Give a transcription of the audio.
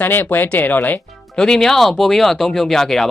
န်နဲ့ပွဲတည်တော့လေလူသိများအောင်ပိုပြီးတော့သုံးဖြုံးပြခဲ့တာ။